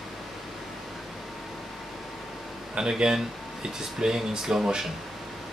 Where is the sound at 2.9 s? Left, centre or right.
Centre.